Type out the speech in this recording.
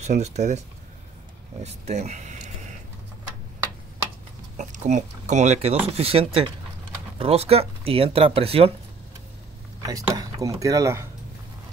De ustedes. Como le quedó suficiente rosca y entra a presión. Ahí está, como quiera la.